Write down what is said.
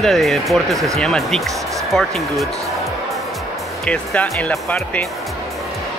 De deportes que se llama Dick's Sporting Goods, que está en la parte